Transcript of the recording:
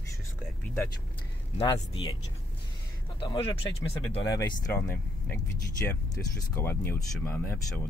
Wszystko jak widać na zdjęciach. No to może przejdźmy sobie do lewej strony. Jak widzicie, to jest wszystko ładnie utrzymane.